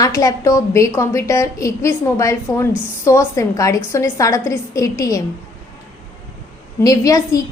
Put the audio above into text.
8 laptop, 2 computer, 21 mobile phone, 100 SIM card, 137 ATM, 89.